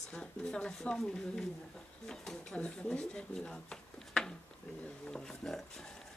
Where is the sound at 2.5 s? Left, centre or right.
Centre.